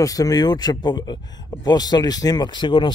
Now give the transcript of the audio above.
Ste mi juče poslali snimak, sigurno.